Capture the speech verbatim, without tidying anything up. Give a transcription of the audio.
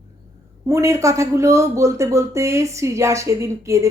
মনের কথাগুলো বলতে বলতে সৃজা সেদিন কেঁদে।